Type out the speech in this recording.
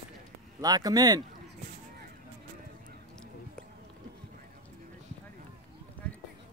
Lock him in.